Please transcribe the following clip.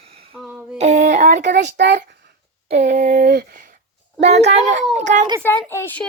Abi. Arkadaşlar ben kanka sen şu.